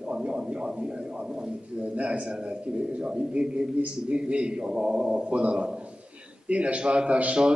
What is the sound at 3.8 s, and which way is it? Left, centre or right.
A man's voice, right.